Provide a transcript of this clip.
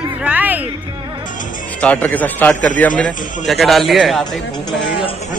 Right. Starter के साथ start कर दिया हमने। क्या क्या डाल लिया है? आते ही भूख लग रही है।